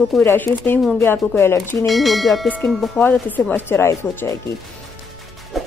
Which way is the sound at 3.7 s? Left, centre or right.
Left.